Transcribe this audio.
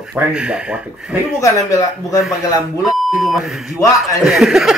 Prank di apotek. Ini bukan panggil ambulan, itu rumah sakit jiwa aja.